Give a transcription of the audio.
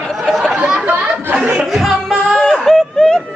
I mean, come on!